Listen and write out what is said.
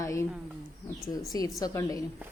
സീഡ്സൊക്കെ ഉണ്ടായിനു.